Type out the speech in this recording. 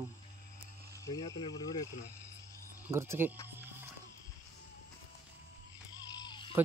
ఏం చేస్తున్నా ఇప్పుడు? వీడియో ఎత్తున్నా. గుర్తుకి.